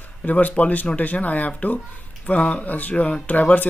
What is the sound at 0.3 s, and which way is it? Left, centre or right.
Speech, left.